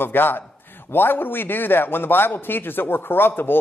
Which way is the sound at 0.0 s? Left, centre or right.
Left.